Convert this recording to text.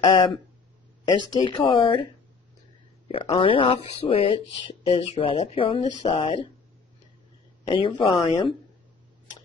SD card, your on and off switch is right up here on this side, and your volume.